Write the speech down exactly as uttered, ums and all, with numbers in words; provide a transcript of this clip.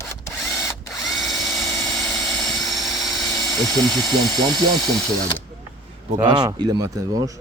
Jeszcze mi się z piątką, piątką przejadę. Pokaż, Ta. ile ma ten wąż.